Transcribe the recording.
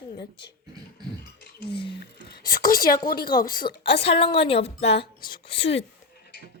생겼지. 수컷이야 꼬리가 없어. 아, 산란관이 없다. 숫.